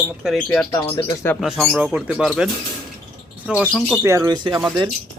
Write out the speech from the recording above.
চমৎকার এই পেয়ারটা আমাদের কাছে আপনারা সংগ্রহ করতে পারবেন। এছাড়া অসংখ্য পেয়ার রয়েছে আমাদের।